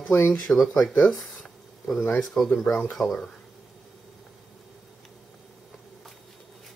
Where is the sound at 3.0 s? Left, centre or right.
Left.